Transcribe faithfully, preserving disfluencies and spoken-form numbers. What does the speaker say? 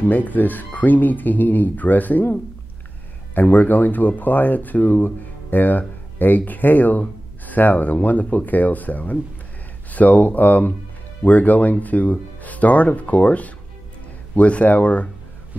Make this creamy tahini dressing, and we're going to apply it to a, a kale salad, a wonderful kale salad. So um, we're going to start, of course, with our